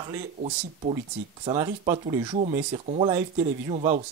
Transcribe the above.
Parler aussi politique. Ça n'arrive pas tous les jours, mais sur Congo Live Télévision, on va aussi.